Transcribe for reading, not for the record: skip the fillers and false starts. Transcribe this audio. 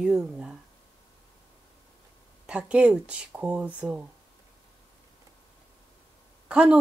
優雅、竹内幸三。かの。